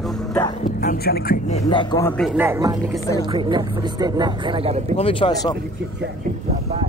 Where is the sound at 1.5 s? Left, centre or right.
Left.